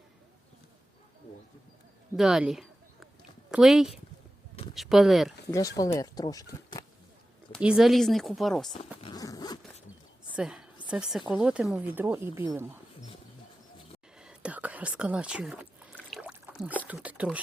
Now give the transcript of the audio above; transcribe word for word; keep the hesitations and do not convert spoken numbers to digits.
Далі. Клей, шпалер, для шпалер трошки. І залізний купорос. Все, це все колотимо в відро і білимо. Так, розколачую. Ось тут трошки.